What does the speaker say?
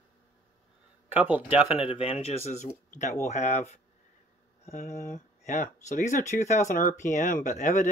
A couple definite advantages is that we'll have. Yeah, so these are 2,000 RPM, but